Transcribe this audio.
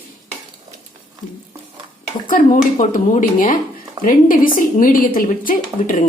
Cooker மூடி போட்டு மூடிங்க. 2 whistle மீடியத்தில் வச்சு விட்டுருங்க.